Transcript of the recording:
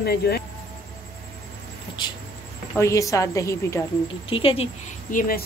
मैं जो है अच्छा, और ये साथ दही भी डालूँगी, ठीक है जी। ये मैं।